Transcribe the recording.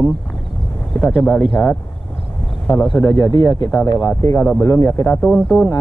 Kita coba lihat. Kalau sudah jadi ya kita lewati, kalau belum ya kita tuntun.